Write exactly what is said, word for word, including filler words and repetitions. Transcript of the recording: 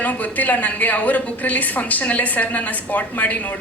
ಗೊತ್ತಿಲ್ಲ ನನಗೆ. ಅವರ ಬುಕ್ ರಿಲೀಸ್ ಫಂಕ್ಷನಲ್ಲೇ ಸರ್ ನನ್ನ ಸ್ಪಾಟ್ ಮಾಡಿ ನೋಡಿ.